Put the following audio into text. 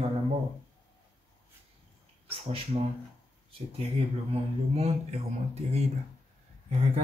À la mort. Franchement, c'est terrible le monde. Le monde est vraiment terrible. Et regarde.